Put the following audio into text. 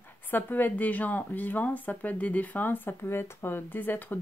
Ça peut être des gens vivants, ça peut être des défunts, ça peut être des êtres.